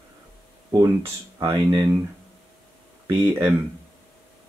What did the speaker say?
Und einen BM.